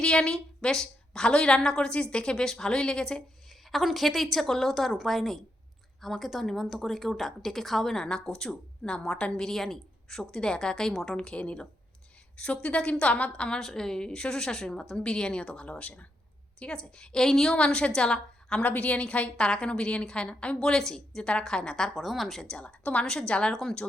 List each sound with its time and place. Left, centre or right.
0.0 s a woman's voice: centre
3.7 s a woman's voice: centre
9.4 s a woman's voice: centre
12.6 s a woman's voice: left
17.6 s a woman's voice: left
18.6 s a woman's voice: left; by 21.9 s centre
21.9 s a woman's voice: centre
22.5 s a woman's voice: left
23.0 s a woman's voice: centre
23.5 s a woman's voice: centre